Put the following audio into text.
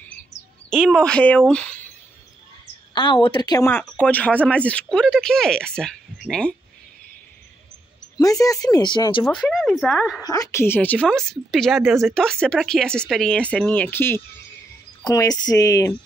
E morreu a outra, que é uma cor de rosa mais escura do que essa, né? Mas é assim mesmo, gente. Eu vou finalizar aqui, gente. Vamos pedir a Deus e torcer para que essa experiência minha aqui, com esse...